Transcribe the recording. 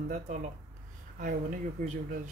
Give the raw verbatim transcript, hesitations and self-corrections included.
तल आयो भने यो फिजियोलोजी।